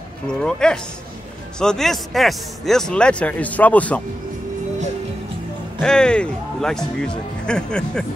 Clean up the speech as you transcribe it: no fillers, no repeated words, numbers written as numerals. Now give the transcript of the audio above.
Plural S. So this S, this letter is troublesome. Hey, he likes music.